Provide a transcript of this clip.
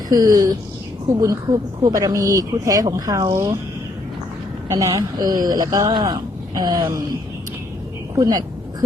คือคู่บุญคู่บารมีคู่แท้ของเขา นะเออ แล้วก็ คุณน่ะ